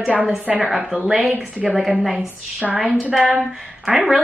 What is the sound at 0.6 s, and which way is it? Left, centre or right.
Speech, centre.